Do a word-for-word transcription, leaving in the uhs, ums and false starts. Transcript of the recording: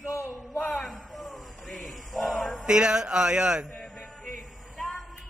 Go! One, two, three, four, Tila, oh, yun. seven, eight.